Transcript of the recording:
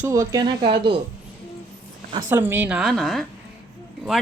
ఓకేనా కాదు. అసలు మీ నాన్న.